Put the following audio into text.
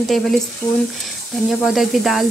Table spoon धनिया powder भी डाल।